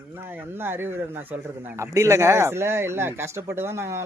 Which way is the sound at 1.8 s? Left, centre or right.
Right.